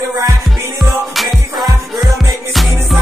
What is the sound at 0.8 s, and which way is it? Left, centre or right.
Music, centre.